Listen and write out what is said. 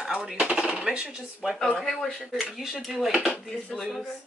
I would use this one. Make sure just wipe it off. Okay, what should you should do like these blues.